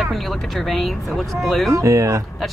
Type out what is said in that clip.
When you look at your veins, it looks blue. Yeah. That's